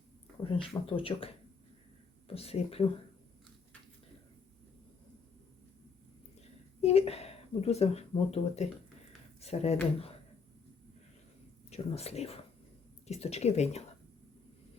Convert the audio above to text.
Кожен шматочок посиплю. І буду замотувати всередину чорнослив. Кісточки виняла.